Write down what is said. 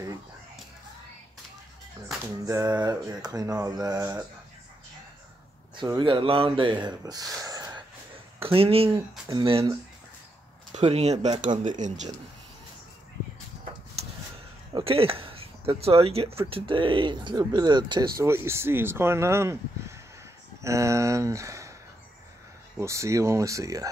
We gotta clean that. We gotta clean all that. So we got a long day ahead of us. Cleaning and then putting it back on the engine. Okay, that's all you get for today. A little bit of a taste of what you see is going on. And we'll see you when we see you.